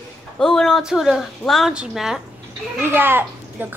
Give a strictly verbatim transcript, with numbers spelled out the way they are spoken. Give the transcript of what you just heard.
Moving on to the laundromat, we got the